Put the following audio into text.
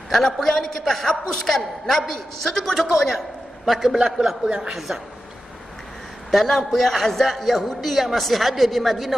Dalam perang ini kita hapuskan Nabi secukup-cukupnya. Maka berlakulah perang Ahzab. Dalam perang Ahzab, Yahudi yang masih ada di Madinah.